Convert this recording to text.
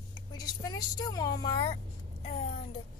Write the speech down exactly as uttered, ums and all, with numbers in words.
We just finished at Walmart, and